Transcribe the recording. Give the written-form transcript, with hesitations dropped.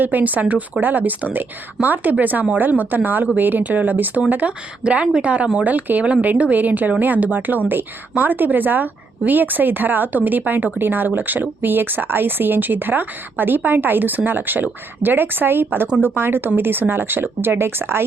Paint sun roof కూడా లభిస్తుంది. Maruti Brezza model మొత్తం నాలుగు వేరియంట్లలో లభిస్తూ ఉండగా, grand Vitara model కేవలం రెండు వేరియంట్లలోనే అందుబాటులో ఉంది. మారుతి బ్రెజా విఎక్స్ఐ ధర 9.14 లక్షలు, విఎక్స్ఐ సిఎన్జి ధర 10.50 లక్షలు, జెడ్ఎక్స్ఐ 11.90 లక్షలు, జెడ్ఎక్స్ఐ.